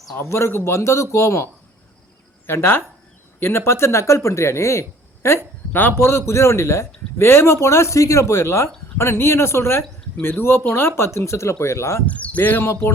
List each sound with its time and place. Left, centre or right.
0.2 s a man's voice: left
2.5 s a man's voice: left
12.0 s speech: left